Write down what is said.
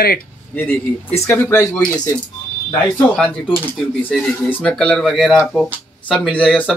Rate. ये देखिए, इसका भी प्राइस वही है सेम 250। हाँ जी, 250 रुपीज है। देखिए, इसमें कलर वगैरह आपको सब मिल जाएगा, सब।